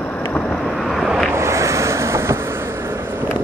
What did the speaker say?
(no speech)